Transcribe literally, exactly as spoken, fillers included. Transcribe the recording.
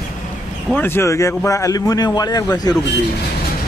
कौन सी हो गया? ऊपर एल्यूमिनियम वाले या वैसे रुक जाएगी।